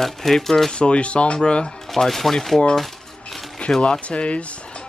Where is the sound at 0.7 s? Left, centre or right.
Left.